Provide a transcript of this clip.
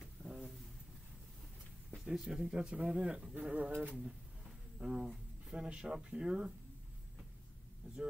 Stacy, I think that's about it. I'm going to go ahead and finish up here. Is there